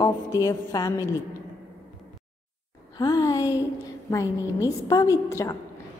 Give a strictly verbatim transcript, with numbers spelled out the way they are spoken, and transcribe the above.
Of their family. Hi, my name is Pavitra.